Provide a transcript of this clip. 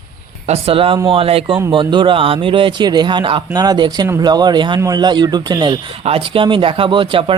আসসালামু আলাইকুম বন্ধুরা, আমি রয়েছি রেহান, আপনারা দেখছেন vlogger Rehan Molla YouTube channel. আজকে আমি দেখাবো চাপড়া।